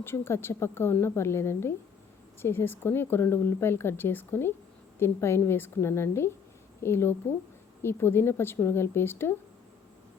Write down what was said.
కొంచెం కచ్చపక్క ఉన్నా పర్లేదండి. చేసేసుకొని ఒక 2 ఉల్లిపాయలు కట్ చేసుకొని దీనిపైన వేసుకున్నానండి. ఈలోపు ఈ పుదీనా పచ్చిమిరపకాయల పేస్ట్.